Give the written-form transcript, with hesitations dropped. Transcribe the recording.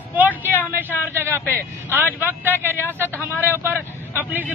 Support किया हमेशा हर जगह पे। आज वक्त है कि रियासत हमारे ऊपर अपनी।